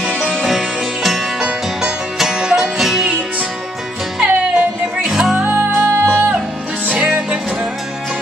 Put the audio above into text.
But each and every heart must share their turn.